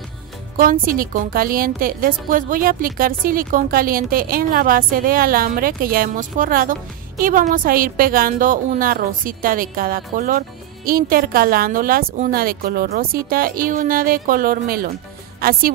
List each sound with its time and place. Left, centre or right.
0.6 s a woman's voice: right